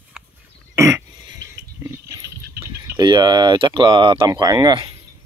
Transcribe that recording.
Thì chắc là tầm khoảng.